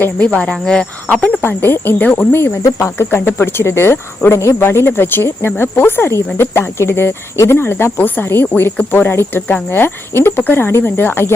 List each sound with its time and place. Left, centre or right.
0.2 s cricket: centre
0.6 s speech: centre
1.0 s speech: centre
1.4 s speech: left
2.7 s speech: left